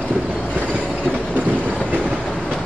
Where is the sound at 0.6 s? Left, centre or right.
Right.